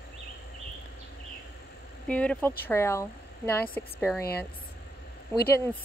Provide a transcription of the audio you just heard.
Beautiful trail, nice experience. We didn't